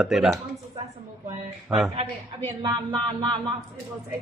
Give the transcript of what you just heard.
对了。房子暂时没关，把家里那边拉拉拉拉，再说再。